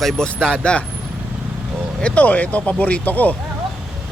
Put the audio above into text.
Kay Boss Dada. Oh, ito paborito ko.